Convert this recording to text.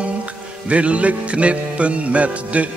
Wil ik knippen met de.